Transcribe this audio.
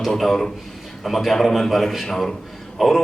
ತೋಟ ಅವರು, ನಮ್ಮ ಕ್ಯಾಮ್ರಾಮನ್ ಬಾಲಕೃಷ್ಣ ಅವರು.